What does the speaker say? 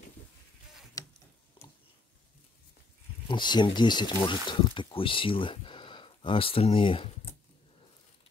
7-10, может, вот такой силы. А остальные